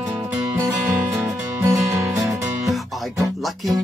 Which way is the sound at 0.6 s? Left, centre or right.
Right.